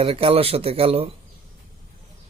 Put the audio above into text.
কালোর সাথে কালো।